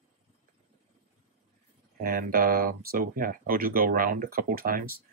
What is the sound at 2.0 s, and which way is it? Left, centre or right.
Speech, right.